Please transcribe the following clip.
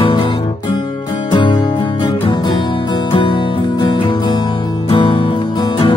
(no speech)